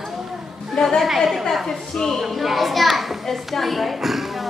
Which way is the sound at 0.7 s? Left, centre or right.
Centre.